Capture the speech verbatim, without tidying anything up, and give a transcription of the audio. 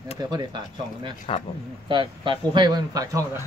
นะเธอพ่อได้ฝากช่องนะ ครับผม ฝากฝากกูให้มันฝากช่องนะ